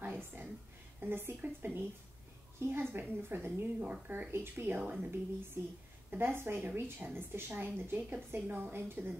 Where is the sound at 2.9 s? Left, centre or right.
Right.